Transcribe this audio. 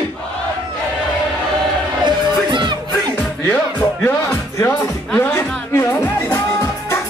Yeah.